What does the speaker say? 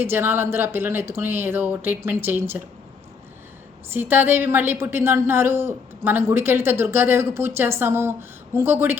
జనాలందరూ ఆ పిల్లని ఎత్తుకుని ఏదో ట్రీట్మెంట్ చేయించారు. సీతాదేవి మళ్ళీ పుట్టిందంటున్నారు. మనం గుడికి వెళితే దుర్గాదేవికి పూజ చేస్తాము, ఇంకో గుడికి.